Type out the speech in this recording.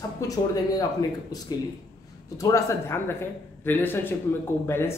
सब कुछ छोड़ देंगे अपने उसके लिए। तो थोड़ा सा ध्यान रखें, रिलेशनशिप में को बैलेंस।